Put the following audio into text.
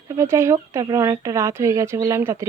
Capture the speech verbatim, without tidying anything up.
তারপর যাই হোক, তারপরে অনেকটা রাত হয়ে গেছে বলে আমি তাড়াতাড়ি।